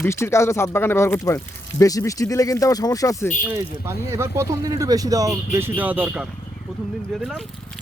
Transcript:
বৃষ্টির কাজটা ছাদ বাগানে ব্যবহার করতে পারেন। বেশি বৃষ্টি দিলে কিন্তু আবার সমস্যা আছে। এই যে পানি, এবার প্রথম দিন একটু বেশি দেওয়া দরকার। প্রথম দিন দিয়ে দিলাম।